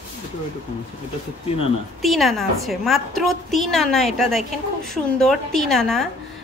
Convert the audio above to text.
এটা কম আছে, এটা হচ্ছে 3 আনা। 3 আনা আছে, মাত্র 3 আনা। এটা দেখেন খুব সুন্দর 3 আনা।